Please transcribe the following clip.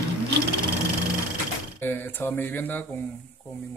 Estaba en mi vivienda con mi